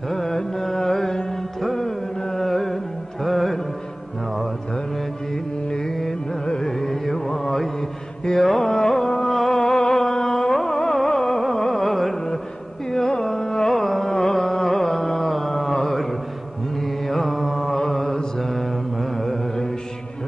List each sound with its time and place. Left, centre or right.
0.1 s carnatic music: centre
1.6 s music: centre
5.3 s music: left
6.4 s carnatic music: left
6.7 s music: centre
8.4 s carnatic music: centre
9.5 s music: left
13.3 s carnatic music: centre
16.7 s mantra: centre